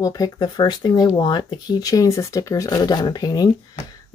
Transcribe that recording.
Will pick the first thing they want, the keychains, the stickers, or the diamond painting.